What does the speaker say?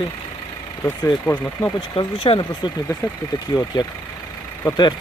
Працює кожна кнопочка. Звичайно, присутні дефекти, такі от як потерті.